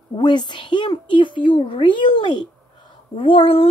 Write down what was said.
with him if you really were.